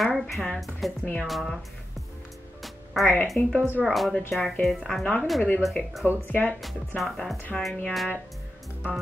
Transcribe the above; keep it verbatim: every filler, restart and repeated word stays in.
Zara pants piss me off. All right, I think those were all the jackets. I'm not gonna really look at coats yet because it's not that time yet.